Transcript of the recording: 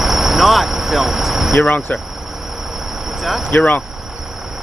Not filmed. You're wrong, sir. What's that? You're wrong.